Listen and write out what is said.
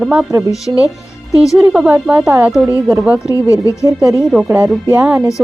ઘરમાં પ્રવેશીને તિજોરી કબાટમાં તાળા તોડી ઘરવખરી વેરવિખેર કરી રોકડા રૂપિયા અને